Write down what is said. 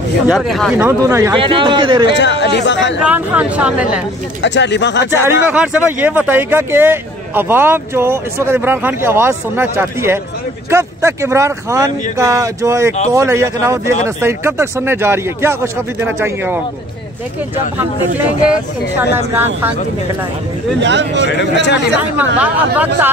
यार ना दो ना यार, क्यों धक्के दे रहे हो? अच्छा अलीमा खान, इमरान खान शामिल है। अच्छा अलीमा खान, अच्छा अलीमा खान साहब ये बताइएगा कि अवाम जो इस वक्त इमरान खान की आवाज़ सुनना चाहती है, कब तक इमरान खान का जो एक कॉल है या कब तक सुनने जा रही है, क्या खुशखबरी देना चाहिए अवाम को? देखिए जब हम निकलेंगे इंशाल्लाह इमरान खान भी निकल आएंगे। अच्छा वक्त।